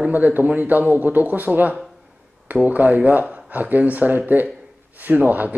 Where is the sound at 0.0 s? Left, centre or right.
Right.